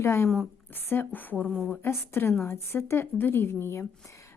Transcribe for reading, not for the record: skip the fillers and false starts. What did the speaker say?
Вставляємо все у формулу. S13 дорівнює.